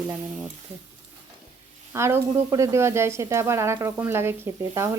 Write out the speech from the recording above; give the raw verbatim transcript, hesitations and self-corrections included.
দিলাম এর মধ্যে। আরও গুঁড়ো করে দেওয়া যায়, সেটা আবার আর এক রকম লাগে খেতে। তাহলে।